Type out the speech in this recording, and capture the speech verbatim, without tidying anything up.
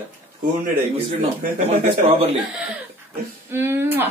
Whom did I kiss You missed it now. Come on, kiss properly. Mwah.